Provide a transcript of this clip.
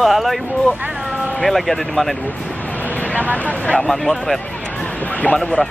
Halo Ibu. Halo. Ini lagi ada di mana Ibu? Di Taman Potret. Taman Potret. Gimana Bu?